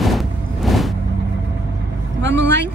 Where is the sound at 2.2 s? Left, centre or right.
Right.